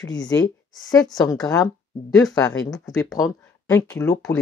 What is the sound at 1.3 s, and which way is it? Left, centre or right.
Speech, centre.